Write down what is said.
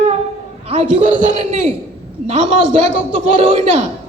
আর কি করে জানেননি? নামাজ তো এক ওয়াক্ত পড়ে হই না।